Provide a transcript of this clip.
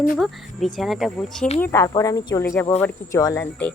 নেব, বিছানাটা গুছিয়ে নিয়ে তারপর আমি চলে যাব আবার কি জল আনতে।